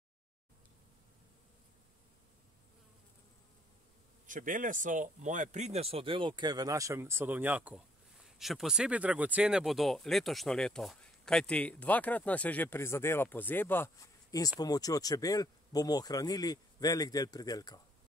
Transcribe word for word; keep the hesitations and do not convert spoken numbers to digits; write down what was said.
Čebele so moje pridne sodelavke v našem sadovnjaku. Še posebej dragocene bodo letošnje leto, kajti dvakrat nas je že prizadela pozeba in s pomočjo čebel bomo ohranili velik del pridelka.